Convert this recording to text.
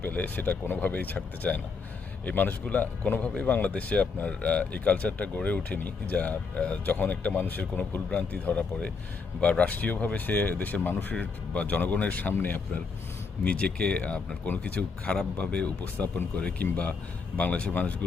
পেলে সেটা কোনোভাবেই ছাড়তে চায় না। এই মানুষগুলা কোনোভাবেই বাংলাদেশে আপনার এই কালচারটা গড়ে ওঠেনি, যা যখন একটা মানুষের কোনো ভুলভ্রান্তি ধরা পড়ে বা রাষ্ট্রীয়ভাবে সে দেশের মানুষের বা জনগণের সামনে আপনার নিজেকে আপনার কোনো কিছু খারাপভাবে উপস্থাপন করে কিংবা বাংলাদেশের মানুষগুলো।